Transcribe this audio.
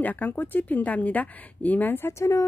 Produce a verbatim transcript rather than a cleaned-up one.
약간 꽃이 핀답니다. 이만 사천 원.